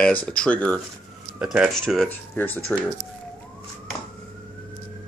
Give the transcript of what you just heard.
Has a trigger attached to it. Here's the trigger.